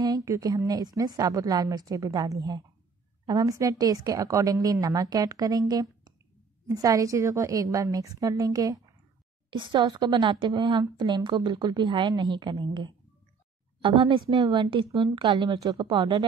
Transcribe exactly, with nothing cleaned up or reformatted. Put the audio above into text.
हैं क्योंकि हमने इसमें साबुत लाल मिर्चें भी डाली हैं। अब हम इसमें टेस्ट के अकॉर्डिंगली नमक ऐड करेंगे। इन सारी चीज़ों को एक बार मिक्स कर लेंगे। इस सॉस को बनाते हुए हम फ्लेम को बिल्कुल भी हाई नहीं करेंगे। अब हम इसमें वन टीस्पून काली मिर्चों का पाउडर।